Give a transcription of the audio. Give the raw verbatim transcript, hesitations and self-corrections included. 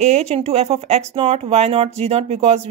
h into f of x naught, y naught, z naught, because